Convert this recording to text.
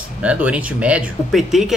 né, do Oriente Médio. O PT que